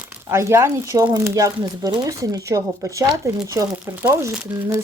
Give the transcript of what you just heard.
А я нічого ніяк не зберуся, нічого почати, нічого продовжити. Не.